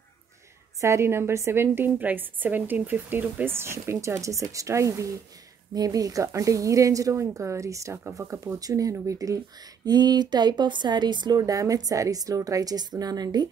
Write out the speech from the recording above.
Saree number 17, price 1750 rupees, shipping charges extra. ఇవి maybe ఇక అంటే ఈ రేంజ్లో ఇంకా రీస్టాక్ అవ్వకపోవచ్చు. నేను వీటిని ఈ టైప్ ఆఫ్ శారీస్లో, డ్యామేజ్ శారీస్లో ట్రై చేస్తున్నానండి.